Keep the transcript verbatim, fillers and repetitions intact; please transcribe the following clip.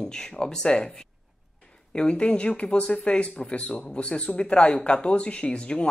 Observe. Eu entendi o que você fez, professor. Você subtraiu quatorze x de um